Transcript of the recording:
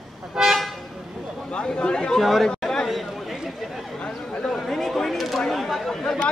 पीछे और एक। नहीं, कोई नहीं, कोई नहीं।